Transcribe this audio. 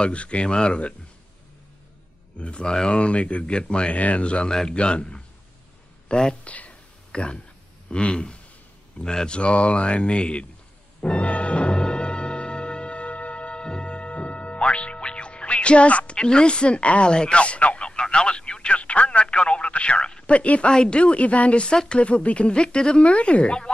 Slugs came out of it. If I only could get my hands on that gun. That gun. That's all I need. Marcy, will you please Just listen, Alex. No. Now listen, you just turn that gun over to the sheriff. But if I do, Evander Sutcliffe will be convicted of murder. Well,